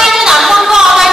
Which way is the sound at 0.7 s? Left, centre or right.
Centre.